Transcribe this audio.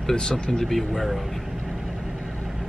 But it's something to be aware of.